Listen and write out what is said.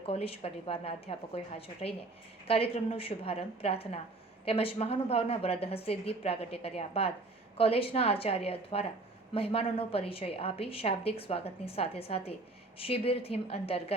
College પરિવારના અધ્યાપકોએ હાજર રહીને કાર્યક્રમનો શુભારંભ પ્રાર્થના તેમજ મહાનુભાવના વરદ હસ્તે દીપ પ્રાગટ્ય કર્યા બાદ કોલેજના આચાર્ય દ્વારા મહેમાનોનો પરિચય આપી શાબ્દિક સ્વાગતની સાથે સાથે શિબિર થીમ અંતર્ગત.